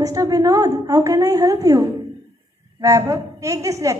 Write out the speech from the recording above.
Mr. Vinod, how can I help you? Vaibhav, take this letter.